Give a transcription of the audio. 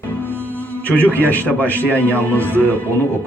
Çocuk yaşta başlayan yalnızlığı onu.